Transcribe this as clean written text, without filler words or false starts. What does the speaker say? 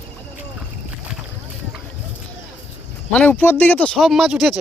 মানে উপর দিকে তো সব মাছ উঠেছে।